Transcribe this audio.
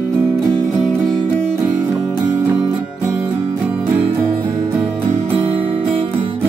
(no speech)